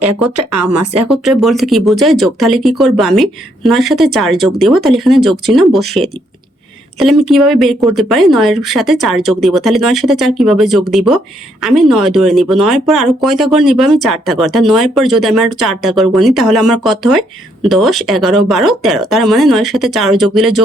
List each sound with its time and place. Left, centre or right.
0.0 s speech: right
1.0 s speech: centre
7.3 s speech: centre